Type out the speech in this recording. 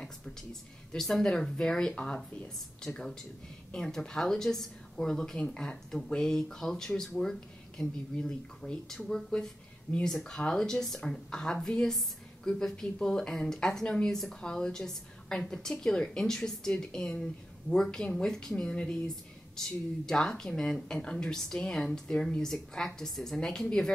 Expertise. There's some that are very obvious to go to. Anthropologists who are looking at the way cultures work can be really great to work with. Musicologists are an obvious group of people, and ethnomusicologists are in particular interested in working with communities to document and understand their music practices. And they can be a